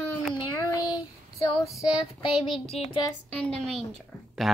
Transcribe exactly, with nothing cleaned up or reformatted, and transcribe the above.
Um, Mary, Joseph, baby Jesus, and the manger.